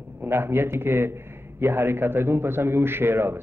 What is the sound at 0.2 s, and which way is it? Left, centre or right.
A man's voice, right.